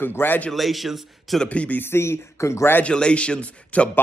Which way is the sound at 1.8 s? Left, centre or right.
Left.